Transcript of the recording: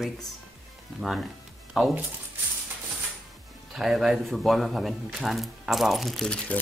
Bricks, die man auch teilweise für Bäume verwenden kann, aber auch natürlich für